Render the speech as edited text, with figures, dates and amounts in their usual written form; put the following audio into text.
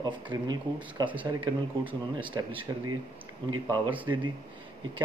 Of criminal courts, काफ़ी सारे criminal courts उन्होंने एस्टेब्लिश कर दिए, उनकी पावर्स दे दी। ये क्या